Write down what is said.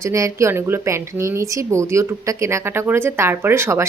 জন্য আর কি অনেকগুলো প্যান্ট নিয়ে নিয়েছি। বৌদিও টুকটাক কেনাকাটা করেছে। তারপরে সবার।